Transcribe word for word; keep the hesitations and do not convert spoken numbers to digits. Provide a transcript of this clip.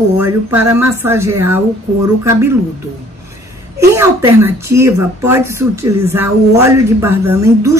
O óleo para massagear o couro cabeludo. Em alternativa, pode-se utilizar o óleo de bardana industrial.